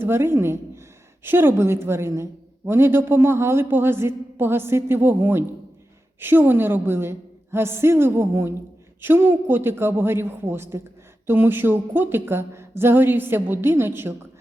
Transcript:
Тварини. Що робили тварини? Вони допомагали погасити вогонь. Що вони робили? Гасили вогонь. Чому у котика обгорів хвостик? Тому що у котика загорівся будиночок.